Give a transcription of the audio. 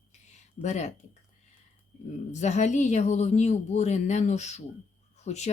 Беретик. Взагалі я головні убори не ношу. Хоча